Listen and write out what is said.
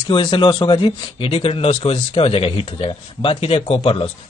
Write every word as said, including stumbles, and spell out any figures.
की वजह से लॉस होगा जी, eddy current loss की वजह से क्या हो जाएगा, हीट हो जाएगा। बात की जाए कॉपर लॉस,